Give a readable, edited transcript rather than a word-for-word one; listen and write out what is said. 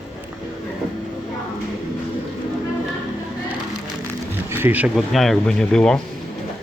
Dzisiejszego dnia jakby nie było.